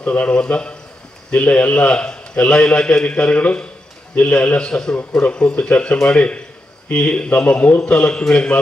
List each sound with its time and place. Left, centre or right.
0.0 s a man's voice: left